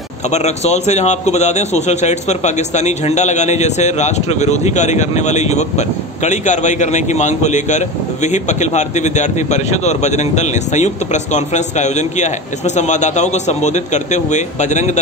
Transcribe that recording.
खबर रक्सौल से, जहां आपको बता दें सोशल साइट्स पर पाकिस्तानी झंडा लगाने जैसे राष्ट्र विरोधी कार्य करने वाले युवक पर कड़ी कार्रवाई करने की मांग को लेकर विहिप अखिल भारतीय विद्यार्थी परिषद और बजरंग दल ने संयुक्त प्रेस कॉन्फ्रेंस का आयोजन किया है। इसमें संवाददाताओं को संबोधित करते हुए बजरंग दल।